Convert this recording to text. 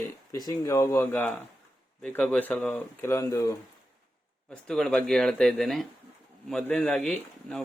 ಫಿಶಿಂಗ್ಗೆ ಹೋಗುವಾಗ ಬೇಕಾಗುವ ಕೆಲವೊಂದು ವಸ್ತುಗಳ ಬಗ್ಗೆ ಹೇಳ್ತಾ ಇದ್ದೇನೆ. ಮೊದಲನೇದಾಗಿ ನಾವು.